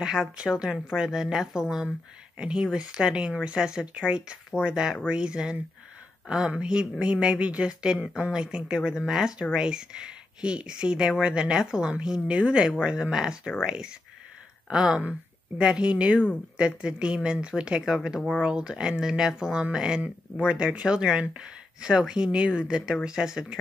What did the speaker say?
To have children for the Nephilim, and he was studying recessive traits for that reason. He maybe just didn't only think they were the master race. They were the Nephilim. He knew they were the master race. That he knew that the demons would take over the world and the Nephilim and were their children. So he knew that the recessive